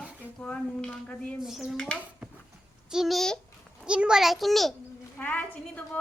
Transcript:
এরপর নুন লঙ্কা দিয়ে মেখে নেবো। চিনি চিনি বলে চিনি। হ্যাঁ, চিনি দেবো।